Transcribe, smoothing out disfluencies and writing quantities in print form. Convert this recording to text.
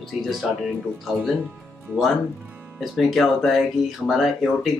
Procedure started in 2001। इसमें क्या होता है कि हमारा एओर्टिक